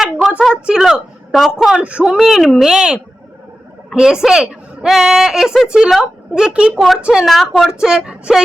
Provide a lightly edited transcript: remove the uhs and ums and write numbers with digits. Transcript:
গোছাচ্ছিল, তখন সুমির মেয়ে এসেছিল যে কি করছে না করছে। সেই।